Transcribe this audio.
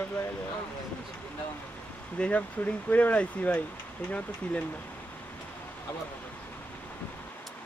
যেসব শুটিং করে বেড়াইছি ভাই, সেই সময় তো ছিলেন না। আবার হবে।